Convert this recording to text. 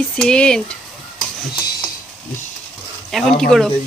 Saint. এখন কি করো?